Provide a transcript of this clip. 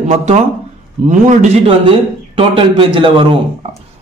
மொத்தம் 3 டிஜிட் வந்து டோட்டல் பேஜில் வரும்.